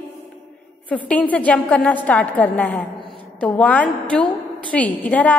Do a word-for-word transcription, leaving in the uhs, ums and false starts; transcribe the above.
Fifteen से jump करना start करना है। तो one two three इधर आ।